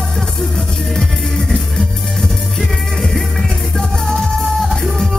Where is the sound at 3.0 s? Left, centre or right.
Centre.